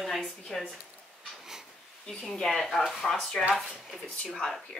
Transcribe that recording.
Nice because you can get a cross draft if it's too hot up here.